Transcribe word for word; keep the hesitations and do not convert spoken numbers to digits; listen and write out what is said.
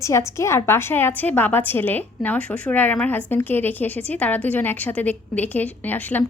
আজকে। আর বাসায় আছে বাবা ছেলে, না আমার শ্বশুর আর আমার হাজব্যান্ডকে রেখে এসেছি, তারা দুজন একসাথে দেখে আসলাম।